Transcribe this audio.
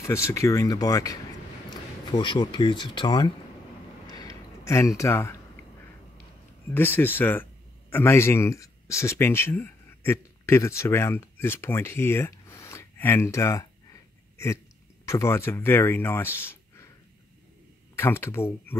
For securing the bike for short periods of time. And this is an amazing suspension. It pivots around this point here, and it provides a very nice, comfortable